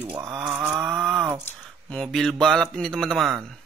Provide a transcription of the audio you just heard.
Wow, mobil balap ini teman-teman.